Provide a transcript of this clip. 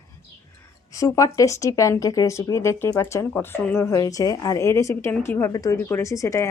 Super tasty pancake recipe, দেখতেই পাচ্ছেন কত সুন্দর হয়েছে। আর এই রেসিপিটি আমি কিভাবে তৈরি করেছি সেটাই।